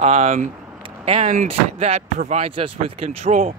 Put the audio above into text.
And that provides us with control.